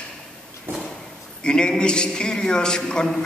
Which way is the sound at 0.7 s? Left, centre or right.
Right.